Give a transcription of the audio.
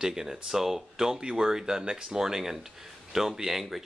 dig in it. So don't be worried that next morning, and don't be angry at